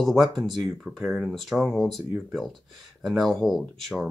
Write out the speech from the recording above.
The weapons that you've prepared and the strongholds that you've built and now hold shall